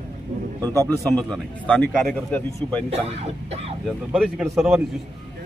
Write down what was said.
परंतु आपलं समजलं नाही. स्थानिक कार्यकर्ते युसुफभाईंनी सांगितलं, त्यानंतर बरेच इकडे सर्वांनी.